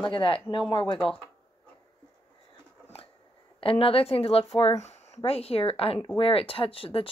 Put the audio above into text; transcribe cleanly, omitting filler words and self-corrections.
Look at that, no more wiggle. Another thing to look for right here on where it touched the